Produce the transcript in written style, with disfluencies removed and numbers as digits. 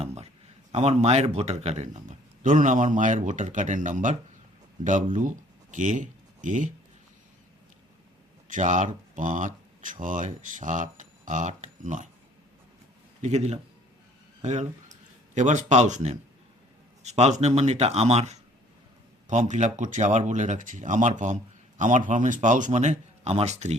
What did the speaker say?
Number, আমার মায়ের voter কার্ডের নাম্বার। ধরুন আমার মায়ের ভোটার কার্ডের নাম্বার WKA456789 লিখে দিলাম, হয়ে গেল। এবার spouse name. Spouse name মানে এটা আমার form fill up করছি, আবার বলে রাখছি, আমার ফর্ম, আমার ফর্মে স্পাউস মানে আমার স্ত্রী।